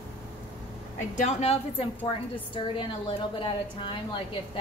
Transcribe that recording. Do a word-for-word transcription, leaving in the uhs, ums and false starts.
I don't know if it's important to stir it in a little bit at a time, like if